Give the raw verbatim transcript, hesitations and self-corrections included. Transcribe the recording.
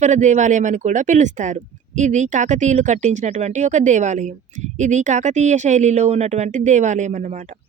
దేవాలయం అని కూడా పిలుస్తారు. ఇది కాకతీయులు కట్టించినటువంటి ఒక దేవాలయం. ఇది కాకతీయ శైలిలో ఉన్నటువంటి దేవాలయం అన్నమాట.